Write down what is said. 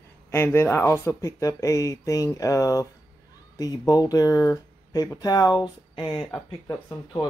And then I also picked up a thing of the Boulder paper towels, and I picked up some toilet.